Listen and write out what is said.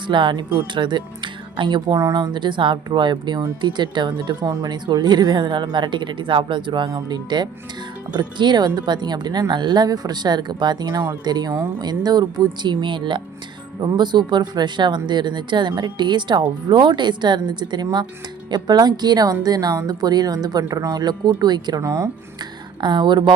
அனுப்பி விட்றது. அங்கே போனோன்னே வந்துட்டு சாப்பிட்ருவா எப்படியும். டீச்சர்கிட்ட வந்துட்டு ஃபோன் பண்ணி சொல்லிடுவேன், அதனால் மிரட்டி கிரட்டி சாப்பிட வச்சுருவாங்க அப்படின்ட்டு. அப்புறம் கீரை வந்து பார்த்திங்க அப்படின்னா நல்லாவே ஃப்ரெஷ்ஷாக இருக்குது. பார்த்திங்கன்னா உங்களுக்கு தெரியும், எந்த ஒரு பூச்சியுமே இல்லை. ரொம்ப சூப்பர் ஃப்ரெஷ்ஷாக வந்து இருந்துச்சு. அதே மாதிரி டேஸ்ட்டு அவ்வளோ டேஸ்ட்டாக இருந்துச்சு தெரியுமா. எப்போல்லாம் கீரை வந்து நான் வந்து பொரியல் வந்து பண்ணுறனோ இல்லை கூட்டு வைக்கிறனோ, ஒரு.